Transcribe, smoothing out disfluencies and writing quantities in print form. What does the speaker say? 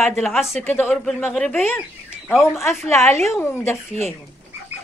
بعد العصر كده قرب المغربية أقوم قافله عليهم ومدفياهم.